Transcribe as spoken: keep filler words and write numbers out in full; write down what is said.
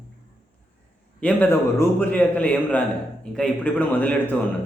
ఏం పెద్ద ఒక రూపురేఖలు ఏం రాలే, ఇంకా ఇప్పుడిప్పుడు మొదలెడుతూ ఉన్నారు.